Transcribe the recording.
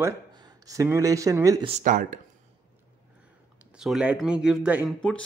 Simulation will start. So let me give the inputs.